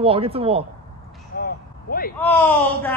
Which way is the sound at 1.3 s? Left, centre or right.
Left.